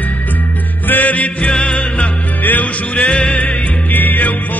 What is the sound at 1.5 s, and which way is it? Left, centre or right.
Music, centre.